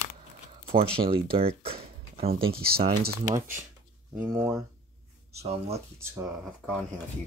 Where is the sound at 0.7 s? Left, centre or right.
Right.